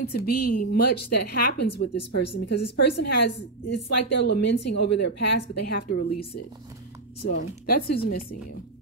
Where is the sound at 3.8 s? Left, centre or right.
Left.